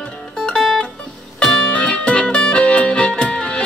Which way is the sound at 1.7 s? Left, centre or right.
Left.